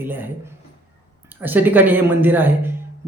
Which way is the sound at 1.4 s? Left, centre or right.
Centre.